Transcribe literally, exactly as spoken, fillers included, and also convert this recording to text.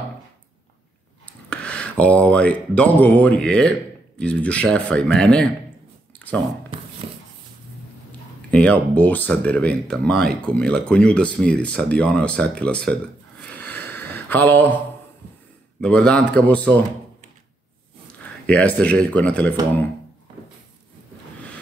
Ovaj, dogovor je između šefa i mene, samo, e, jao, bosa Derventa, majko mila, ko nju da smiri, sad i ona je osetila sve da... Halo, dobar dan, tka boso. Jeste, Željko je na telefonu.